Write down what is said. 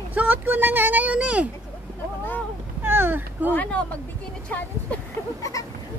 Suot ko na nga ngayon eh. Oo. Ah, O ano, mag-bikini challenge.